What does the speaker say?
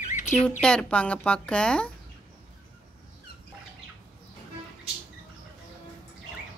க்யூட்டாக இருப்பாங்க பார்க்க.